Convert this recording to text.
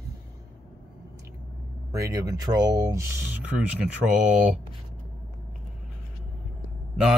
Radio controls, cruise control,